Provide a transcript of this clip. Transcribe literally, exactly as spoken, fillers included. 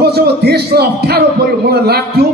जब देशलाई अप्ठ्यारो पर्यो, मलाई लाग्थ्यो।